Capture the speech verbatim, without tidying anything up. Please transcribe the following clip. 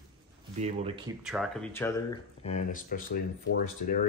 Be able to keep track of each other, and especially in forested areas.